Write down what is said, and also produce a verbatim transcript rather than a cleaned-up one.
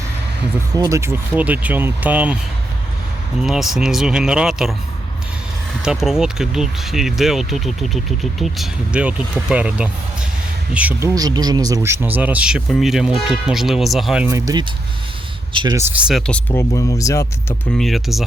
Виходить, виходить, он там у нас внизу генератор. І та проводка йдуть, йде отут, отут, отут, отут, йде отут попереду. І що дуже-дуже незручно. Зараз ще поміряємо тут, можливо, загальний дріт. Через все то спробуємо взяти та поміряти.